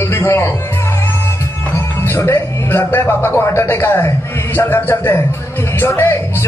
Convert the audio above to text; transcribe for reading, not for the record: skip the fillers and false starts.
जल्दी घर आओ। छोटे, लगता है पापा को हार्ट अटैक आया है, चल घर चलते हैं। छोटे।